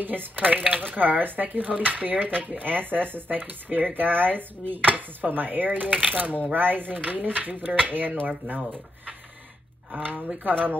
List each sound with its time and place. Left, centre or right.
0.0 s speech: right
8.3 s speech: right
10.0 s speech: right